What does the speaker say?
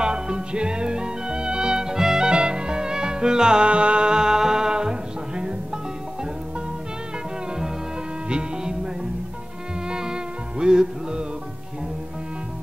Rocking chair lies a handmade fiddle he made with love and care.